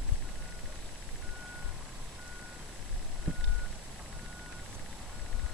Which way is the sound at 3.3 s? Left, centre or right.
Right.